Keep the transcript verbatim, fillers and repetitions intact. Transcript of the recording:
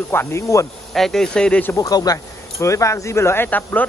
Quản lý nguồn e tê xê D chấm một không này với vang gi bê lờ ét tám Plus.